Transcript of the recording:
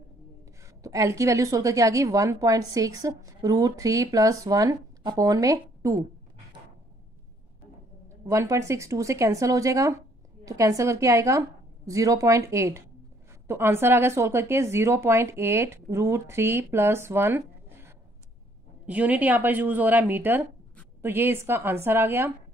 तो एल की value solve करके आ गई 1.6 root 3 plus 1 upon में 2। 1.62 से कैंसिल हो जाएगा, तो कैंसिल करके आएगा 0.8। तो आंसर आ गया सोल्व करके 0.8 root 3 plus 1। Unit यहाँ पर यूज हो रहा है मीटर, तो ये इसका आंसर आ गया।